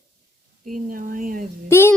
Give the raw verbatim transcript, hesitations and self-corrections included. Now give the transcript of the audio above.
তিন জামাই আসবে। তিন।